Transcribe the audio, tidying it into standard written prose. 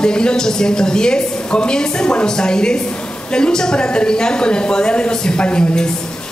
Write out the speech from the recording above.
De 1810 comienza en Buenos Aires la lucha para terminar con el poder de los españoles.